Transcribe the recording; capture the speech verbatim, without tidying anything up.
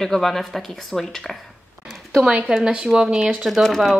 Segregowane w takich słoiczkach. Tu Michael na siłownię jeszcze dorwał.